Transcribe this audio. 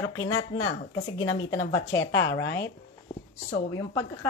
Kinat na kasi ginamitan ng vachetta, right? So, yung pagkaka